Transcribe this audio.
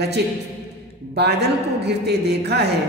रचित बादल को घिरते देखा है।